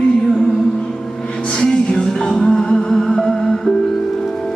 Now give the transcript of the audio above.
새겨나와.